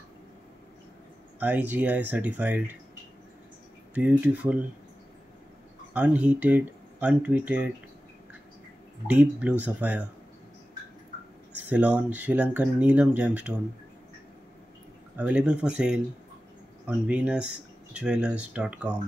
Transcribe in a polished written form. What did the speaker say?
IGI certified, beautiful, unheated, untreated, deep blue sapphire, Ceylon Sri Lankan Neelam gemstone, available for sale on venusjewellers.com.